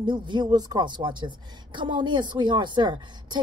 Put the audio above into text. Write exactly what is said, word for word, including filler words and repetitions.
New viewers, cross watchers. Come on in, sweetheart, sir. Take